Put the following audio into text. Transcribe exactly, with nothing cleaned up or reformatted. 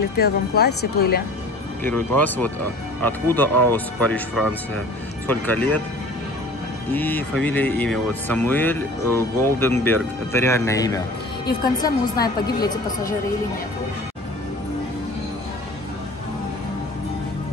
В первом классе плыли. Первый класс, вот откуда Аус, Париж, Франция, сколько лет и фамилия, имя, вот Самуэль Голденберг, это реальное имя. И в конце мы узнаем, погибли эти пассажиры или нет.